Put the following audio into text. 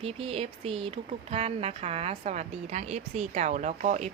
พี่ๆ FC ทุกๆท่านนะคะ สวัสดีทั้ง FC เก่าแล้วก็